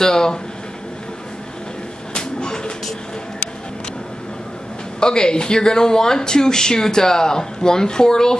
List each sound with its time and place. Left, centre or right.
0.0 s speech: left
2.1 s a sound: left
5.0 s speech: left